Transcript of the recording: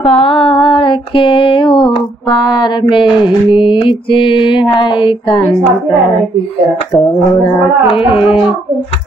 पहाड़ के ऊपर में नीचे है कंकर तोरा के।